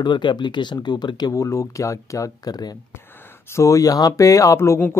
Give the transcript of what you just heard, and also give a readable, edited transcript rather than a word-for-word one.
Work application के ऊपर कि वो लोग क्या क्या कर रहे हैं। सो यहाँ पे आप लोगों को।